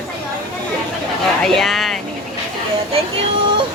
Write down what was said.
Oh, ayan. Thank you.